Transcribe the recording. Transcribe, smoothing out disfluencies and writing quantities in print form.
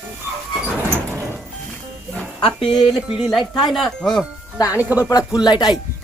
આ પેલી પીળી લાઈટ થાય ને, તાણી ખબર પડે ફૂલ લાઈટ આવી.